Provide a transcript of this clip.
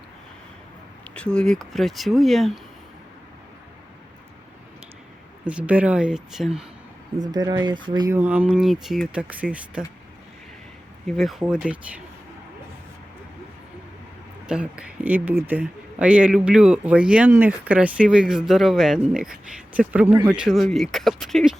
Чоловік працює, збирається, збирає свою амуніцію таксиста і виходить. Так, і буде. А я люблю воєнних, красивих, здоровенних. Це про мого чоловіка. Привіт.